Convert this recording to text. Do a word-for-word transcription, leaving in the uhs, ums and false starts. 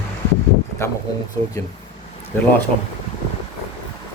ตำบักฮงสู้กิน เดี๋ยวรอชม